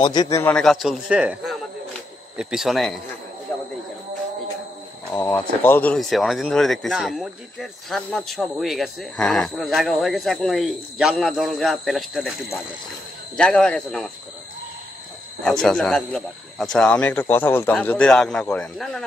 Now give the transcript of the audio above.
মসজিদ নির্মাণের কাজ চলছে এই পিছনে? ও আচ্ছা, কত দূর হয়েছে? অনেকদিন ধরে দেখতেছি। না, মসজিদের ছাদ মাদ সব হয়ে গেছে, হ্যাঁ। পুরো জায়গা হয়ে গেছে। এখন এই জানলা দরজা প্লাস্টার একটু বাদ আছে, জায়গা হয়ে গেছে নামাজ পড়ার। আচ্ছা আচ্ছা কাজগুলো বাকি। আচ্ছা, আমি একটা কথা বলতাম যদি রাগ না করেন। না না।